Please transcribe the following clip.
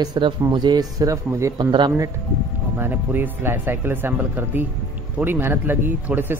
सिर्फ मुझे 15 मिनट और मैंने पूरी साइकिल असेंबल कर दी। थोड़ी मेहनत लगी, थोड़े से।